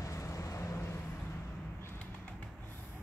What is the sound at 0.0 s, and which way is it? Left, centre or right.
Vehicle, left.